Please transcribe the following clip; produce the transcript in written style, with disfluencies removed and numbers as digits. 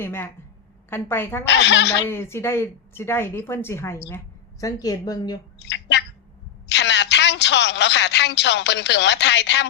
แม่ คันไปครั้งแรกหม่องใดสิได้ที่เพิ่นสิให้แหมสังเกตเบิ่งอยู่ ขนาดทางช่องเนาะค่ะทางช่องเพิ่นเพิ่งมาถ่ายทำ